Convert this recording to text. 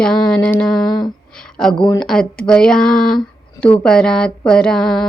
Gajanana. अगुण अद्वया Tu परात्परा.